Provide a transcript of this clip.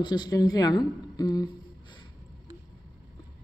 കൺസിസ്റ്റൻസിയാണ്.